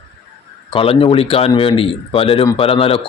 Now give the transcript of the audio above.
കളഞ്ഞു കുളിക്കാൻ വേണ്ടി പലരും പല നിലക്കും.